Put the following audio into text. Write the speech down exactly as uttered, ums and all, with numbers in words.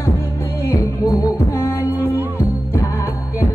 ผูกพัน จากแก่